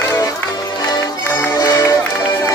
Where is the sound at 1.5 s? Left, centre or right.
Left.